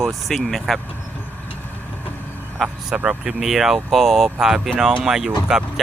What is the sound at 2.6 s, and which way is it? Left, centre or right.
Speech, centre.